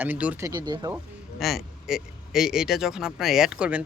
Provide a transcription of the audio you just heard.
আমি দূর থেকে দেখাবো। হ্যাঁ, এইটা যখন আপনারা অ্যাড করবেন।